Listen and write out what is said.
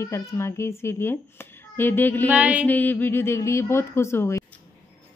करिश्मा की, इसीलिए ये देख ली इसने, ये वीडियो देख ली, ये बहुत खुश हो गई।